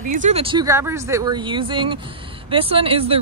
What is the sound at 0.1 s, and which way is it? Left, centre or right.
Speech, right.